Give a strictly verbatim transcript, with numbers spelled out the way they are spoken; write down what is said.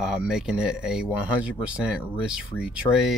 uh, making it a one hundred percent risk-free trade.